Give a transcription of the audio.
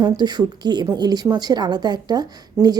তো শুটকি এবং ইলিশ মাছের আলাদা একটা নিজস্ব।